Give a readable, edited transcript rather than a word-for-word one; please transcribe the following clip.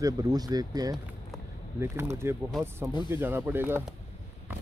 Bruges देखते हैं, लेकिन मुझे बहुत संभल के जाना पड़ेगा।